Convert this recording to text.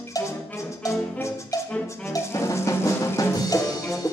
(no speech)